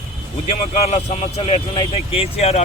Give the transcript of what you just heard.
ఉద్యమకారుల సమస్యలు ఎట్లనైతే కేసీఆర్.